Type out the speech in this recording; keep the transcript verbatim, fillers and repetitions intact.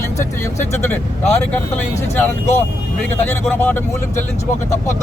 హింసించ హింసించద్దండి. కార్యకర్తలు హింసించారనుకో, మీకు తగిన గుణపాఠం మూల్యం చెల్లించుకోక తప్పదు.